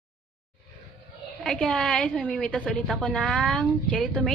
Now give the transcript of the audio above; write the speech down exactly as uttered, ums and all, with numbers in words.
Hi guys! Mamimitas ulit ako ng cherry tomato.